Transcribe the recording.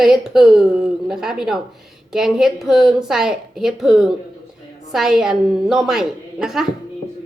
เห็ดเพิงนะคะ พี่น้อง แกงเห็ดเพิงใส่เห็ดเพิง ใส่อันหน่อไม้นะคะ